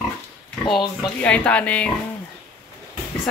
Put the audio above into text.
Og mag-iay ta aning.